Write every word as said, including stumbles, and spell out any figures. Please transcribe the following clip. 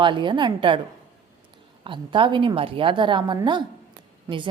అని అంటాడు. అంతా విని మర్యాద రామన్న నిజం.